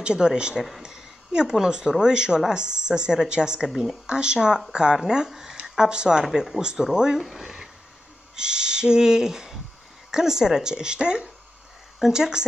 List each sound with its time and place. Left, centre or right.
0.0 s speech: centre
3.6 s speech: centre
4.1 s speech: right
5.6 s speech: right
7.2 s a sound: centre
8.4 s speech: right